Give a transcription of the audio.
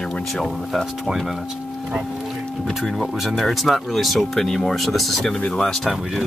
Your windshield in the past 20 minutes. Probably. Between what was in there. It's not really soap anymore, so this is going to be the last time we do